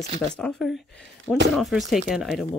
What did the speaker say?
And best offer. Once an offer is taken, item will